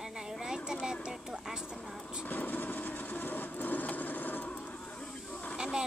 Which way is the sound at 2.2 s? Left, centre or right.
Left.